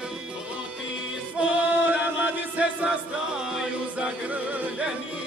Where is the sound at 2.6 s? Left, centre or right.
Right.